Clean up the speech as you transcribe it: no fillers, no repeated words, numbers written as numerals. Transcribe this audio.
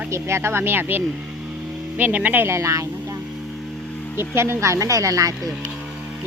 เก็บแล้วแต่ว่าแม่เว้นให้มันได้หลายๆ เนาะจ้า เก็บเทื่อนึงก็ให้มันได้หลายๆ เติบ